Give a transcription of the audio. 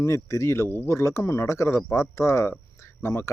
தெரியல. ஒவ்வொரு லக்கமும் நடக்கிறத பார்த்தா நம்ம.